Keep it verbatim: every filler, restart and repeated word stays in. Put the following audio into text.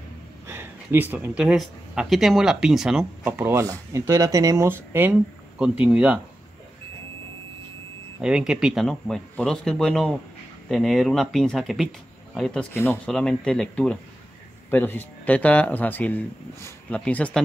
Listo, entonces aquí tenemos la pinza, ¿no? Para probarla. Entonces la tenemos en continuidad. Ahí ven que pita, ¿no? Bueno, por eso es que es bueno tener una pinza que pite. Hay otras que no, solamente lectura. Pero si usted está, o sea, si el, la pinza está